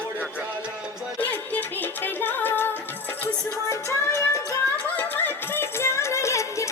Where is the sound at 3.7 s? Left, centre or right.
Left.